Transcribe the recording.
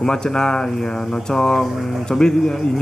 Ma trận A thì nó cho biết ý.